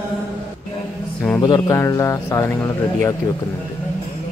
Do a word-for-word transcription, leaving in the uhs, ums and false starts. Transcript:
നോമ്പ് തുറക്കാനുള്ള സാധനങ്ങൾ റെഡിയാക്കി വെക്കുന്നുണ്ട്.